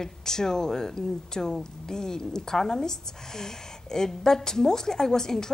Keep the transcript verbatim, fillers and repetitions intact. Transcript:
To, um, to be economist. Mm. Uh, but mostly I was interested.